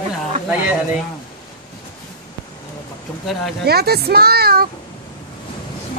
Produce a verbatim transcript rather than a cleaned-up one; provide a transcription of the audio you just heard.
Not yet, honey. You have to smile.